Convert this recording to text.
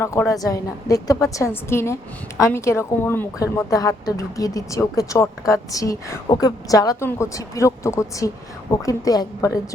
করা যায় না। দেখতে পাচ্ছেন স্ক্রিনে আমি কীরকম ওর মুখের মধ্যে হাতটা ঢুকিয়ে দিচ্ছি, ওকে চটকাচ্ছি, ওকে জ্বালাতন করছি, বিরক্ত করছি। ও কিন্তু একবারের।